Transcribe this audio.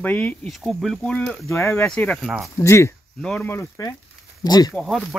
भाई इसको बिल्कुल जो है वैसे ही रखना जी, नॉर्मल उस पे जी। बहुत।